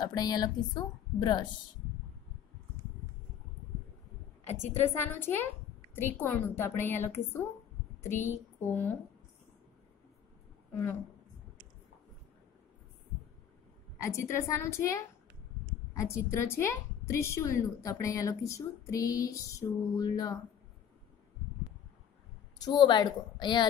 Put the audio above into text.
આપણે અહીંયા લખીશું બ્રશ. આ ચિત્ર શાનું છે? ત્રિકોણનું. તો આપણે અહીંયા લખીશું ત્રિકોણ. આ ચિત્ર શાનું છે? આ ચિત્ર છે ત્રિશૂલનું. તો આપણે અહીંયા લખીશું ત્રિશૂલ. જુઓ બાળકો, અહીંયા.